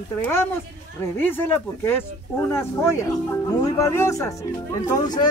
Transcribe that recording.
Entregamos, revísela porque es unas joyas muy valiosas. Entonces.